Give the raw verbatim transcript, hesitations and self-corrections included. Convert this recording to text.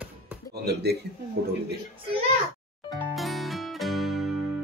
देखिए फोटो देखिए।